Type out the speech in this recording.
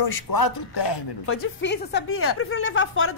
Os quatro términos. Foi difícil, sabia? Prefiro levar fora.